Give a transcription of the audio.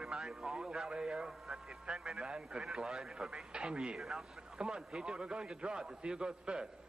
You feel that air? A man could glide for 10 years. Come on, Peter. We're going to draw to see who goes first.